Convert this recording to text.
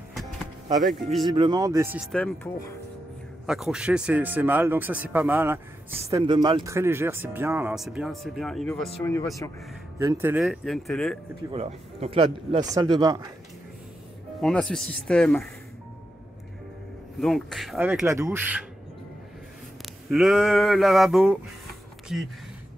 Avec visiblement des systèmes pour accrocher ces malles. Donc ça, c'est pas mal, hein. Système de malle très légère, c'est bien là, c'est bien, c'est bien. Innovation, innovation. Il y a une télé, il y a une télé, et puis voilà. Donc là, la salle de bain, on a ce système donc avec la douche, le lavabo qui